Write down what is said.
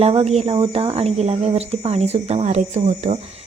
गिलावा गेला होता आणि गिलाव्यावरती पाणीसुद्धा मारायचं होतं.